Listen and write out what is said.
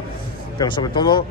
Pero sobre todo.